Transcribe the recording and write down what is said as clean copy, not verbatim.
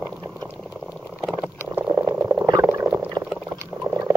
(no speech)